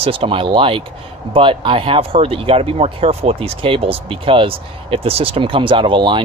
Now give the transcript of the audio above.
System I like, but I have heard that you got to be more careful with these cables because if the system comes out of alignment,